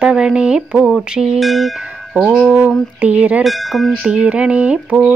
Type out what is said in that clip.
பவனே போற்றி. ஓம் தீரர்க்கும் தீரனே.